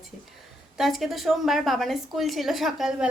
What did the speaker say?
তো আজকে তো সোমবার, বাবানের স্কুল ছিল সকালবেলা।